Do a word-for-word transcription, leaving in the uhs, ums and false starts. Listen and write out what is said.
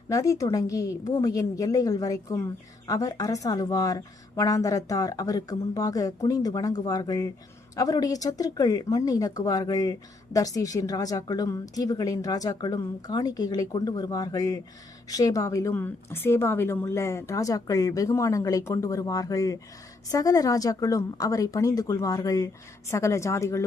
நதி தொடங்கி பூமியின் எல்லைகள் வரைக்கும் அவர் அரசாளுவார். வனாந்தரத்தார் அவருக்கு முன்பாக குனிந்து வணங்குவார்கள். அவருடைய சத்துருக்கள் மண்ணை நக்குவார்கள். தர்சீஷின் ராஜாக்களும் தீவுகளின் ராஜாக்களும் காணிக்கைகளை கொண்டு வருவார்கள். ஷேபாவிலும் சேபாவிலும் உள்ள ராஜாக்கள் வெகுமானங்களை கொண்டு வருவார்கள். சகல ராஜாக்களும் அவரை பணிந்து கொள்வார்கள். சகல ஜாதிகளும்.